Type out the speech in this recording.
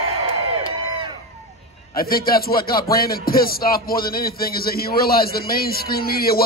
I think that's what got Brandon pissed off more than anything, is that he realized that mainstream media